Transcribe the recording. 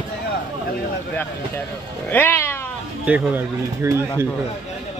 Jeko.